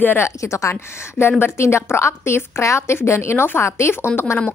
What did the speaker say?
Negara gitu kan, dan bertindak proaktif, kreatif, dan inovatif untuk menemukan